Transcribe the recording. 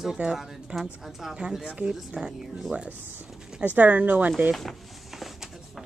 Panscape.us. I started a new one, Dave.